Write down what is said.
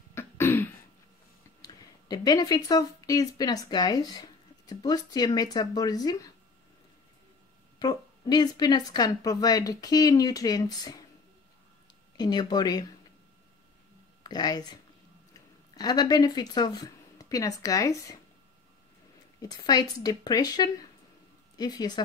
The benefits of these peanuts, guys, to boost your metabolism. These peanuts can provide key nutrients in your body, guys. Other benefits of peanuts, guys, it fights depression. If you suffer